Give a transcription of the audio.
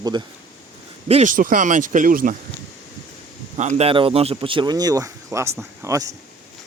Буде більш суха, менш калюжна. А дерево одно вже почервоніло. Класно. Осінь.